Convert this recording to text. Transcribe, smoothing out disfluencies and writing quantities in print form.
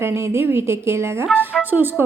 అనేది వీటెక్కేలాగా చూసుకో.